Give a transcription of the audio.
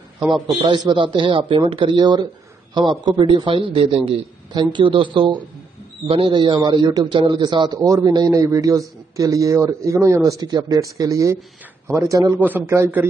हम आपको प्राइस बताते हैं, आप पेमेंट करिए और हम आपको PDF file दे देंगे। Thank you दोस्तों, बने रहिए हमारे यूट्यूब चैनल के साथ और भी नई नई वीडियोस के लिए और इग्नू यूनिवर्सिटी की अपडेट्स के लिए हमारे चैनल को सब्सक्राइब करिए।